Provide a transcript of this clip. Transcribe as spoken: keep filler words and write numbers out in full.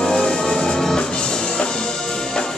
(no speech)